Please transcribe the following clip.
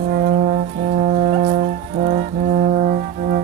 (no speech)